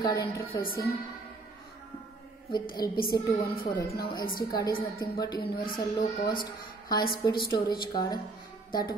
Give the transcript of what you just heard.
Card interfacing with LPC2148. Now SD card is nothing but universal low cost high speed storage card that